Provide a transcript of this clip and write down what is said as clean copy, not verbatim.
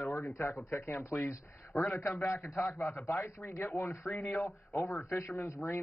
Oregon Tackle Tech Cam, please. We're going to come back and talk about the buy three, get one free deal over at Fisherman's Marine.